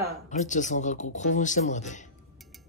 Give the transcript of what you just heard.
マルチはその格好興奮してもうで。